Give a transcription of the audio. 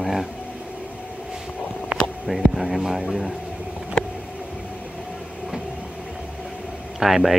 Ha. Đây là em ơi, tay bệ.